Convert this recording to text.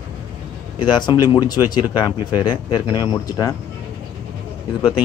இது அசம்பிளி முடிஞ்சு வச்சுருக்க ஆம்ப்ளிஃபையரு, ஏற்கனவே முடிச்சிட்டேன். இது பார்த்தீங்கன்னா.